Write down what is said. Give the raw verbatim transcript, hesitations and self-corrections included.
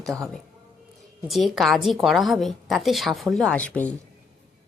হবে। যে কাজই করা হবে তাতে সাফল্য আসবেই।